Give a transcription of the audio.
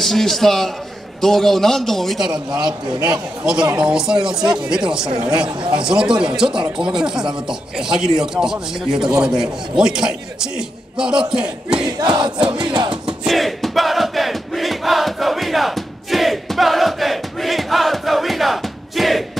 習した動画を何度も見たらんだなっていうね、本当におさらいの成果が出てましたけどね、はい、その通りちょっと細かく刻むと、歯切れよくというところで、もう一回、千葉ロッテ We are the winner! 千葉ロッテ We are the winner! 千葉ロッテ We are the winner! 千